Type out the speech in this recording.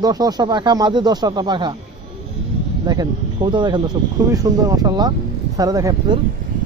10টা পাখা, মাঝে 10টা পাখা। দেখেন কবুতর দেখেন দর্শক, খুবই সুন্দর মাশাআল্লাহ। সারা দেখেন আপনাদের।